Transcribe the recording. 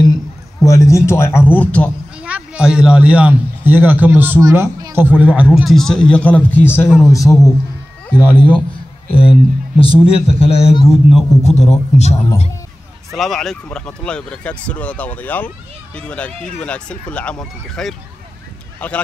In waalidiintu ay caruurta ay ilaaliyaan, iyagaa ka mas-uula qof waliba caruurtiisa iyo qalabkiisa inuu isagu ilaaliyo, mas-uuliyadda kale ee guudna uu ku daro, insha Allah. Asalaamu calaykum waraxmatullahi wabarakaatu. Soo dhawaada daawadayaal, ciid wanaagsan, kulla caam wantum bikhayr. Halkan.